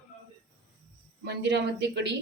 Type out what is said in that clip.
मंदिरामधली कडी.